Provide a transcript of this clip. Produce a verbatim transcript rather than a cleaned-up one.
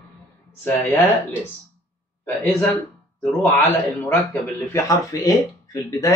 سيالس. فإذا تروح على المركب اللي فيه حرف A في البداية.